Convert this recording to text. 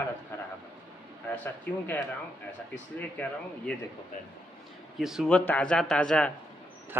हालत ख़राब है। ऐसा क्यों कह रहा हूँ? ऐसा इसलिए कह रहा हूँ, ये देखो पहले कि सुबह ताज़ा ताज़ा था।